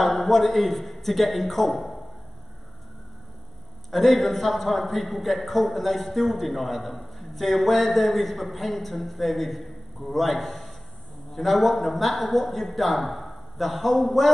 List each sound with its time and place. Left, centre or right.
0.0 s a man's voice: centre
3.9 s a man's voice: centre